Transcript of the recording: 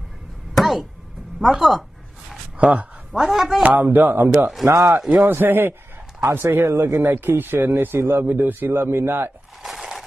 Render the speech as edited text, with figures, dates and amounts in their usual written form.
Hi, Marco. Huh? What happened? I'm done. I'm done. Nah, you know what I'm saying? I'm sitting here looking at Keisha and if she love me, do she love me not?